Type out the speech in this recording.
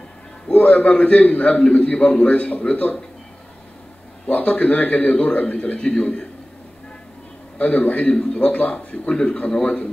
ومرتين قبل ما تيجي برضه رئيس حضرتك، واعتقد ان أنا كان لي دور قبل 30 يونيو. أنا الوحيد اللي كنت بطلع في كل القنوات.